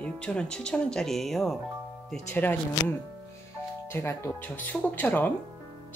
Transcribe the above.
6,000원, 7,000원짜리예요. 네, 제라늄 제가 또 저 수국처럼.